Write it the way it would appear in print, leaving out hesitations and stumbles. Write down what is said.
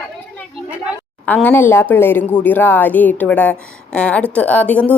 അങ്ങനെ എല്ലാ പിള്ളേരും കൂടി റാലിയായിട്ട് ഇവിടെ അടുത്ത് അധികം.